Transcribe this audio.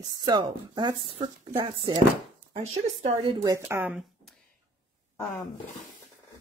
So that's it. I should have started with